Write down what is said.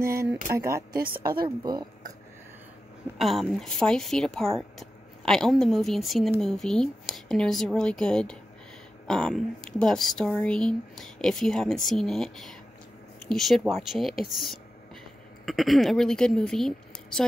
Then I got this other book, 5 Feet Apart. I own the movie and seen the movie, and it was a really good love story. If you haven't seen it, you should watch it. It's a really good movie. So